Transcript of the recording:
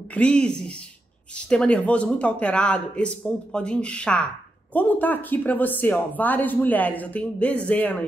Crises, sistema nervoso muito alterado, esse ponto pode inchar. Como tá aqui pra você, ó, várias mulheres, eu tenho dezenas.